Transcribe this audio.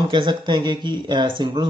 हम कह सकते हैं कि सिंक्रोनस।